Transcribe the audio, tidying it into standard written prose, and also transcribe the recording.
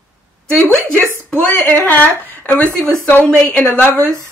Did we just split it in half and receive a soulmate and a lovers?